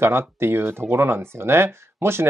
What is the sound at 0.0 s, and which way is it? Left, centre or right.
Speech, right.